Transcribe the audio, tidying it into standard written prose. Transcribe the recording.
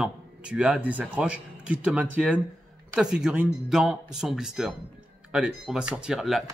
Non, tu as des accroches qui te maintiennent ta figurine dans son blister. Allez, on va sortir la